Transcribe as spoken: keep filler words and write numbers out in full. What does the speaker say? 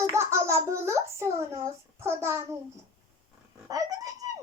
Da alabilirsiniz. Padanul. Arkadaşlar.